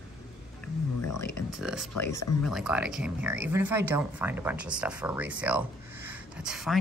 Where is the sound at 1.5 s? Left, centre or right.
Centre.